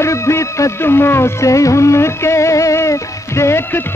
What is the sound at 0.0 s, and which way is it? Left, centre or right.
Music, left.